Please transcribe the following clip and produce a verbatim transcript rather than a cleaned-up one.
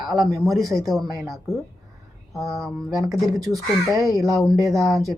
చాలా మెమొరీస్ అయితే ఉన్నాయి నాకు. వెనక తిరిగి చూసుకుంటే ఇలా ఉండేదా అని చెప్పి.